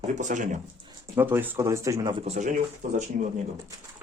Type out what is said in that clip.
Wyposażenia. No to skoro jesteśmy na wyposażeniu, to zacznijmy od niego.